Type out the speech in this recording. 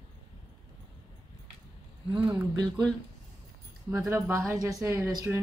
बिल्कुल, मतलब बाहर जैसे रेस्टोरेंट।